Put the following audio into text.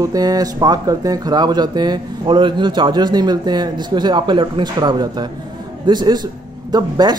होते हैं, स्पार्क करते हैं, ख़राब हो जाते हैं और ओरिजिनल चार्जर्स नहीं मिलते हैं, जिसकी वजह से आपका इलेक्ट्रॉनिक्स ख़राब हो जाता है। This is the best.